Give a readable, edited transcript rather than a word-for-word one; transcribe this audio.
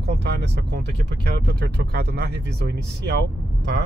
Contar nessa conta aqui porque era para eu ter trocado na revisão inicial, tá?